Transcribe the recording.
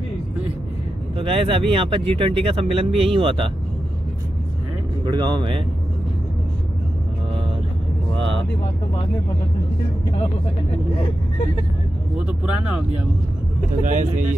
तो गाइस अभी यहाँ पर G20 का सम्मेलन भी यहीं हुआ था गुड़गांव में। और वाह, बात तो बाद में पता चली क्या हुआ है। वो तो पुराना हो गया। तो गाइस।